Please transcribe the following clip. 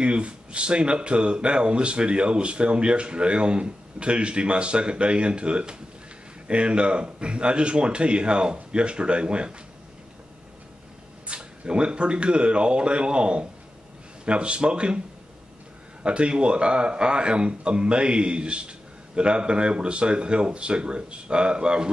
You've seen up to now on this video was filmed yesterday on Tuesday, my second day into it. And I just want to tell you how yesterday went. It went pretty good all day long. Now the smoking, I tell you what, I am amazed that I've been able to say the hell with cigarettes. I